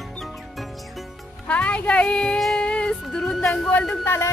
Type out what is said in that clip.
Hi guys, drone dénggol dung talé.